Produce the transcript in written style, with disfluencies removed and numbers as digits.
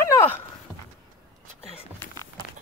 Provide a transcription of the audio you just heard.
No.